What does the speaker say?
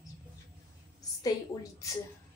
Z tej ulicy.